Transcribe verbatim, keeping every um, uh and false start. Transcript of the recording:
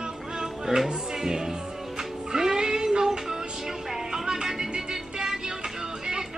Really? Yeah.